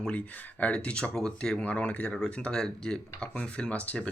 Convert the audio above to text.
গাঙ্গুলি, ঋত্বিক চক্রবর্তী এবং আরও অনেকে যারা রয়েছেন, তাদের যে আপকামিং ফিল্ম আসছে।